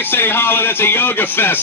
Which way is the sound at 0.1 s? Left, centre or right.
Left.